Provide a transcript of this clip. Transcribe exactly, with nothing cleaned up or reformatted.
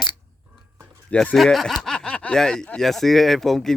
อย่าซื้อ อย่าอย่าซื้อให้ผมกิน.